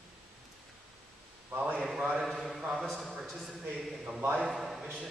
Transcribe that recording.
Molly and Rada, do you promise to participate in the life and mission